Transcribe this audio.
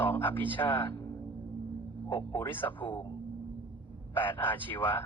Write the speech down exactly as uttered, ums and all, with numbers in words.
สอง อภิชาติ หก ปุริสภูมิ แปด อาชีวะ